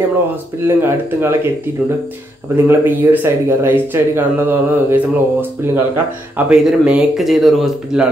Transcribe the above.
നമ്മൾ ഹോസ്പിറ്റലും അടുത്തും എത്തിയിട്ടുണ്ട്. അപ്പോൾ നിങ്ങളിപ്പോൾ ഈ ഒരു side right side കാണുന്നതാണ് നമ്മൾ ഹോസ്പിറ്റലും കളക്കാം. അപ്പോൾ ഇതൊരു മേക്ക് ചെയ്ത ഒരു ഹോസ്പിറ്റലാണ്.